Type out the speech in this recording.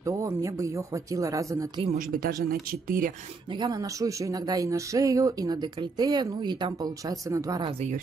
То мне бы ее хватило раза на 3, может быть, даже на 4. Но я наношу еще иногда и на шею, и на декольте, ну и там получается на 2 раза ее.